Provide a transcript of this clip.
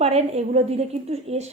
পারেন, এগুলো দিলে কিন্তু এর।